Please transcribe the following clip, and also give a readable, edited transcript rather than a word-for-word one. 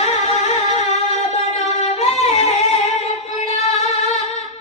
બનાવે મુખડા.